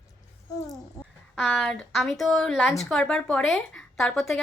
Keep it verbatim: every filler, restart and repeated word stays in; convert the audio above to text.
আর আমি তো লাঞ্চ করবার পরে তারপর থেকে।